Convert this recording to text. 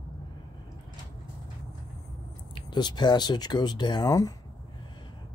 This passage goes down.